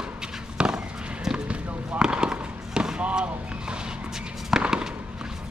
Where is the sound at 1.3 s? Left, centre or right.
Right.